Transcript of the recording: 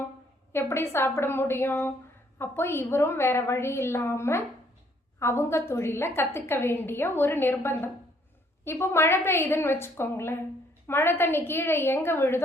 எப்படி சாப்பிட முடியும்? அப்போ இவரும் வேறு வழி இல்லாமல் அவங்க தொழிலை கற்றுக்க வேண்டிய ஒரு நிர்பந்தம். இப்போ மழை பெய்யுதுன்னு வச்சுக்கோங்களேன், மழை தண்ணி கீழே எங்கே விழுதோ